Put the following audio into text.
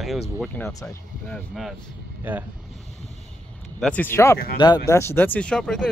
He was working outside. That's nuts. Yeah. That's his shop. That's his shop right there.